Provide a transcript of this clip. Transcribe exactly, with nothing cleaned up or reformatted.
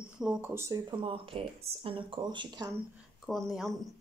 Local supermarkets, and of course you can go on the